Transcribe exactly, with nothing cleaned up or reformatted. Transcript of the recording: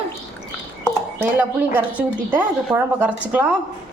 இப்போ எல்லா புளியும் கரைச்சி ஊற்றிட்டேன். இது குழம்ப கரைச்சிக்கலாம்.